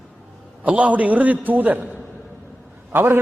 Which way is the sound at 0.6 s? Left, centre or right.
Right.